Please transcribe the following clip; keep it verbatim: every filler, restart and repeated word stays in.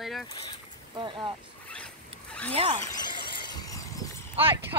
Later, but uh, yeah. Alright.